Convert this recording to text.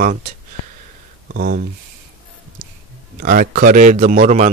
Mount. I cutted the motor mount.